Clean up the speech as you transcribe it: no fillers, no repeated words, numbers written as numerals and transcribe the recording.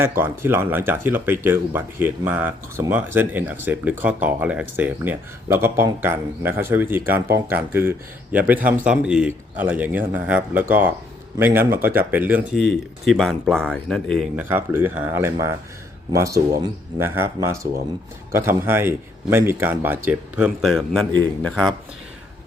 กก่อนที่เราหลังจากที่เราไปเจออุบัติเหตุมา สมมติว่าเส้นเอ็นอักเสบหรือข้อต่ออะไรอักเสบเนี่ยเราก็ป้องกันนะครับใช้วิธีการป้องกันคือ อย่าไปทำซ้ำอีกอะไรอย่างเงี้ยนะครับ แล้วก็ไม่งั้นมันก็จะเป็นเรื่องที่บานปลายนั่นเองนะครับ หรือหาอะไร มาสวมนะครับ มาสวมก็ทำให้ไม่มีการบาดเจ็บเพิ่มเติมนั่นเองนะครับ